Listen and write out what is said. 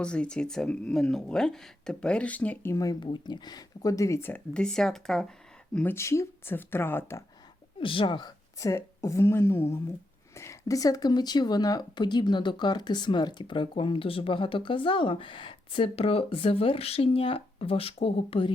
Позиції: це минуле, теперішнє і майбутнє. Так от дивіться, десятка мечів – це втрата, жах – це в минулому. Десятка мечів, вона подібна до карти смерті, про яку вам дуже багато казала. Це про завершення важкого періоду.